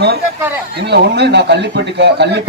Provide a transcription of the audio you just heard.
இல்ல ஒண்ணு நான் கள்ளிப்பட்டி.